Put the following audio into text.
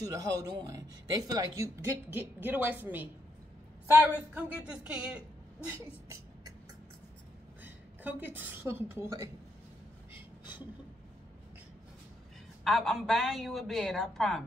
You to hold on. They feel like you get away from me. Cyrus, come get this kid. Come get this little boy. I'm buying you a bed, I promise.